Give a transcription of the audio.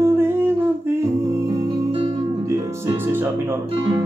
C, C sharp minor.